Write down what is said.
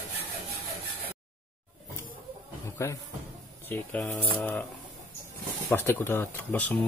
Oke, jika plastik udah terkeluar semua.